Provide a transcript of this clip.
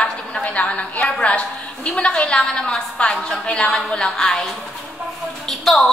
Hindi mo na kailangan ng airbrush, hindi mo na kailangan ng mga sponge. Ang kailangan mo lang ay ito.